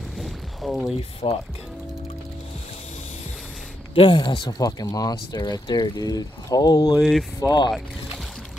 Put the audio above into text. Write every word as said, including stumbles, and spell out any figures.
Holy fuck. Damn, that's a fucking monster right there, dude. Holy fuck.